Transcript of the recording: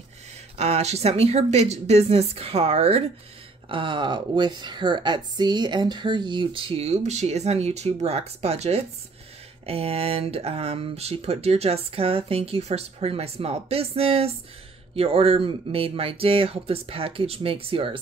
She sent me her business card with her Etsy and her YouTube. She is on YouTube, Roxx Budgets. And she put, "Dear Jessica, thank you for supporting my small business. Your order made my day. I hope this package makes yours."